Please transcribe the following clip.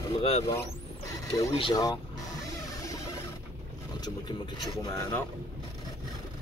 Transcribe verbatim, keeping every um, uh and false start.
الغابة كوجهه. أنتم كما كتشوفوا معنا.